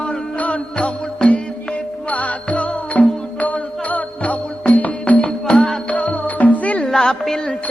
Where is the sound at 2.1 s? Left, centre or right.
Left.